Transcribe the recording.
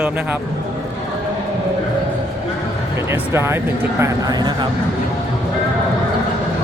มนะครับ เป็น S Drive 1.8i นะครับ